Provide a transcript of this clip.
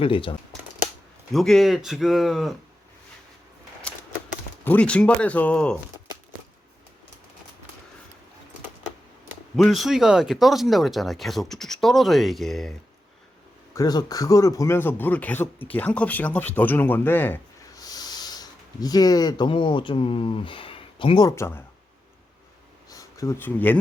연결돼 있잖아요. 요게 지금 물이 증발해서 물 수위가 이렇게 떨어진다고 그랬잖아요. 계속 쭉쭉쭉 떨어져요, 이게. 그래서 그거를 보면서 물을 계속 이렇게 한 컵씩 한 컵씩 넣어주는 건데 이게 너무 좀 번거롭잖아요. 그리고 지금